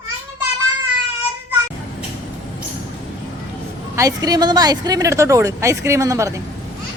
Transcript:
Ice cream എന്ന് ഐസ്ക്രീമിന്റെ അടുത്തോട്ട് ഓട്. ഐസ്ക്രീം എന്നും പറഞ്ഞ്.